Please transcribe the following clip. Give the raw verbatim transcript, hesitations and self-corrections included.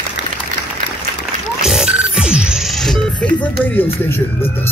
Your favorite radio station with the